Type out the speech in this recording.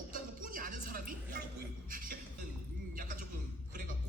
없다는 거 뻔히 아는 사람이 야 너 뭐 이러고 약간 조금 그래갖고.